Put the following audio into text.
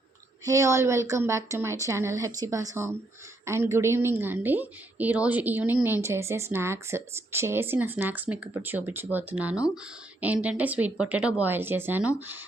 Hey all, welcome back to my channel Hepsiba's home and good evening అండి. ఈరోజు evening నేను చేసిన snacks మీకు ఇప్పుడు చూపించబోతున్నాను. ఏంటంటే sweet potato boil చేశాను.